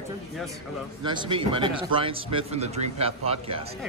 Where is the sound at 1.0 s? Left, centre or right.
Centre.